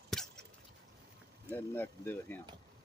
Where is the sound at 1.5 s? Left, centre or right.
Centre.